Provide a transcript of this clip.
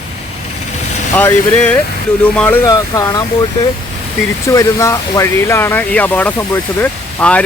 ഇവര് ലുലുമാള് കാണാൻ പോയിട്ട് തിരിച്ചു വരുന്ന വഴിയിലാണ് ഈ അപകടം സംഭവിച്ചത്.